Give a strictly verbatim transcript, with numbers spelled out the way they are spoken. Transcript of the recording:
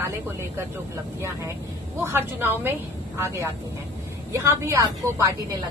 को लेकर जो उपलब्धियां हैं वो हर चुनाव में आगे आती हैं। यहाँ भी आपको पार्टी ने।